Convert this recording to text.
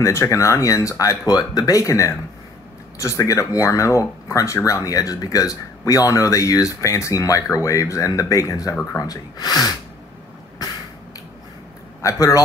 The chicken and onions, I put the bacon in just to get it warm and a little crunchy around the edges, because we all know they use fancy microwaves and the bacon's never crunchy. I put it